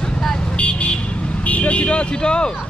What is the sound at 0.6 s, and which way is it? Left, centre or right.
Vehicle, left.